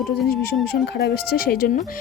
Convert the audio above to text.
দুটো জিনিস ভীষণ ভীষণ খারাপ এসছে, সেই জন্য।